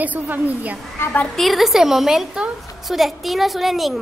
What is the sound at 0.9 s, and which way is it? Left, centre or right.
Speech, left.